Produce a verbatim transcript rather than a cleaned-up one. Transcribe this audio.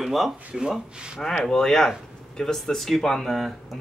Doing well, doing well. All right, well, yeah. Give us the scoop on the on